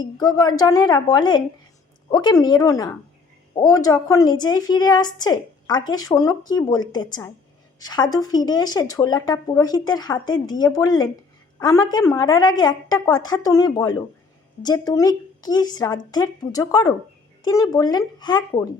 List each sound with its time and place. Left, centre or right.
0.0 s speech: centre